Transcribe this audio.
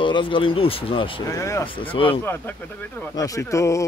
Razgalim dušu, znaš, sa svojom. Tako i treba. Znaš, i to.